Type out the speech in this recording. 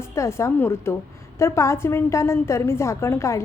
मस्त असा मुरतो. तर 5 मिनिटानंतर मी झाकण काढलं.